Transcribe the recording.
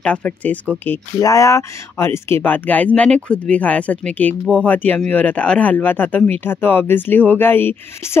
फटाफट से इसको केक खिलाया और इसके बाद गाइज मैंने खुद भी खाया। सच में केक बहुत यमी हो रहा था और हलवा था तो मीठा तो ऑब्वियसली होगा ही।